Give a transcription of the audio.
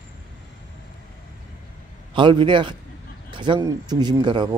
하얼빈의 가장 중심가라고.